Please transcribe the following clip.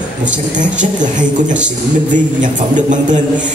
Một sáng tác rất là hay của nhạc sĩ Minh Vi, nhạc phẩm được mang tên.